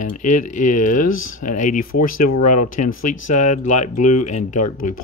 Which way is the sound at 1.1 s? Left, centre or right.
Left.